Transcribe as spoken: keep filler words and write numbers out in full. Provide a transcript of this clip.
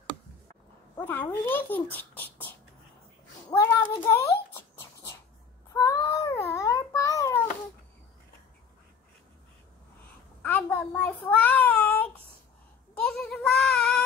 What are we making? What are we doing? Polar, polar. I got my flags. This is the flag.